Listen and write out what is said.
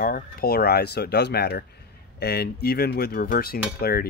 Are polarized, so it does matter. And even with reversing the polarity,